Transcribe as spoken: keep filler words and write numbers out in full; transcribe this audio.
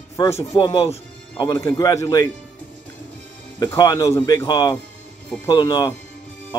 First and foremost, I want to congratulate the Cardinals and Big Harv for pulling off a